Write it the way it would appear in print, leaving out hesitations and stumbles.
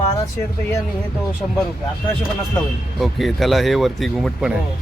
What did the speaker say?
1200 रुपये आणि हे तो 100 रुपये, 1150ला होईल. ओके, त्याला हे वरती घुमट पण आहे. हो.